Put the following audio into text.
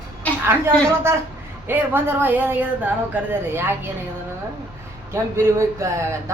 ಏ ಬಂದರ್ವ, ಏನಾಗ್ಯದ? ನಾನು ಕರೆದೆ ರೀ. ಯಾಕೆ ಏನಾಗ್ಯದ? ಕೆಂಪಿರಿ ಹೋಗಿ.